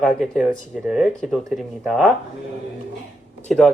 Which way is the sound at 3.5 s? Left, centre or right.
Centre.